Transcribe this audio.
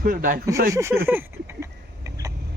Diamond.